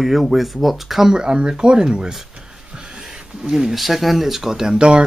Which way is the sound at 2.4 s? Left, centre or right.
Centre.